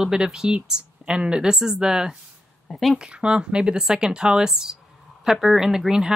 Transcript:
Bit of heat, and this is the, I think, well, maybe the second tallest pepper in the greenhouse.